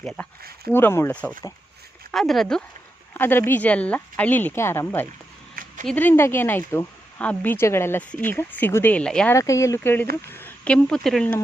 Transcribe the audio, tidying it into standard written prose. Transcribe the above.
ಇದೆಯಲ್ಲ, ಊರ ಮುಳ್ಳು ಸೌತೆ, ಅದರ ಬೀಜ ಎಲ್ಲ ಅಳಿಲಿಕ್ಕೆ ಆರಂಭ ಆಯಿತು. ಇದರಿಂದಾಗಿ ಏನಾಯಿತು, ಆ ಬೀಜಗಳೆಲ್ಲ ಈಗ ಸಿಗುವುದೇ ಇಲ್ಲ. ಯಾರ ಕೈಯಲ್ಲೂ ಕೇಳಿದರೂ ಕೆಂಪು ತಿರುಳಿನ.